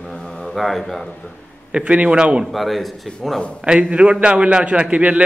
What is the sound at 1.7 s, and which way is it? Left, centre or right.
Speech, right.